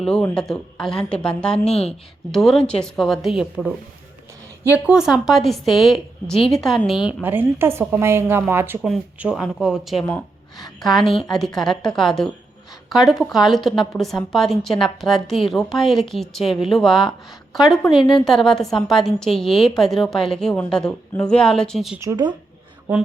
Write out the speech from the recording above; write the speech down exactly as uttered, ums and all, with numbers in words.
ఉండదు. అలాంటి బంధాన్ని దూరం చేసుకోవద్దు ఎప్పుడు. ఎక్కువ సంపాదిస్తే జీవితాన్ని మరింత సుఖమయంగా మార్చుకోవచ్చు అనుకోవచ్చేమో, కానీ అది కరెక్ట్ కాదు. కడుపు కాలుతున్నప్పుడు సంపాదించిన ప్రతి రూపాయలకి ఇచ్చే విలువ కడుపు నిండిన తర్వాత సంపాదించే ఏ పది రూపాయలకి ఉండదు. నువ్వే ఆలోచించి చూడు.